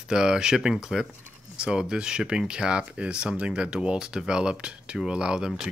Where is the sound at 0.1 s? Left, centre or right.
Centre.